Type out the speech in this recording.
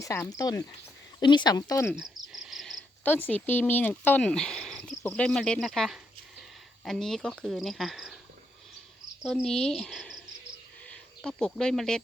สามต้น มีสองต้น ต้น4 ปีมีหนึ่งต้น ที่ปลูกด้วยเมล็ดนะคะ อันนี้ก็คือนี่ค่ะ ต้นนี้ ก็ปลูกด้วยเมล็ด